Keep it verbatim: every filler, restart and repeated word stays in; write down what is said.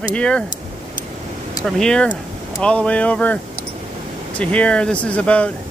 Here, from here, all the way over to here, this is about